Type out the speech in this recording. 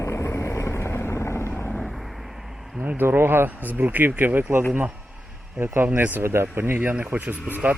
Ну і дорога з бруківки викладена, яка вниз веде. По ній я не хочу спускатися.